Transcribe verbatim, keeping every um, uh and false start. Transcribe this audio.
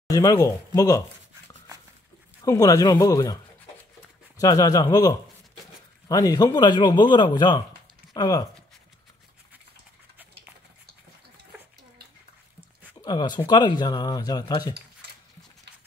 하지 말고 먹어. 흥분하지 말고 먹어 그냥. 자, 자, 자, 먹어. 아니, 흥분하지 말고 먹으라고. 자, 아가. 아가 손가락이잖아. 자, 다시.